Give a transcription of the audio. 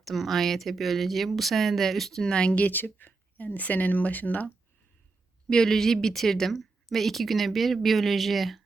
AYT biyolojiyi. Bu sene de üstünden geçip, yani senenin başında biyolojiyi bitirdim. Ve 2 güne bir biyoloji.